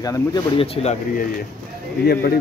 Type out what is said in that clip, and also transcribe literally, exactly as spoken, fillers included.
मुझे बड़ी अच्छी लग रही है ये ये बड़ी।